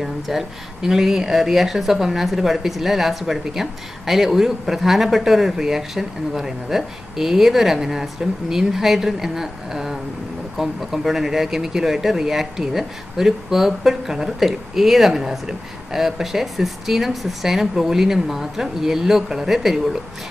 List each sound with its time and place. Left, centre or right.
0.0 s speech: centre